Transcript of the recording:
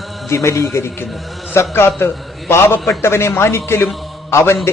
വിമലീകരിക്കുന്നു. സക്കാത്ത് പാവപ്പെട്ടവനെ മാനിക്കലും അവന്റെ